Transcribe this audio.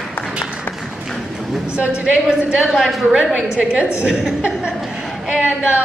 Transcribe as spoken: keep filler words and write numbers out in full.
So today was the deadline for Red Wing tickets. And uh,